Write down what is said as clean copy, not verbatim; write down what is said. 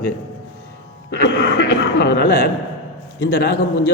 அதனால் இந்த ராகம் கொஞ்சம்.